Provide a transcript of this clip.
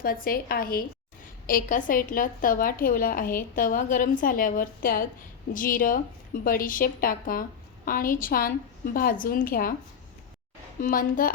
महत्त्वाचे आहे. एका साईडला तवा ठेवला आहे. तवा गरम झाल्यावर त्यात जिरं, बडीशेप टाका आणि छान भाजून घ्या. मंद.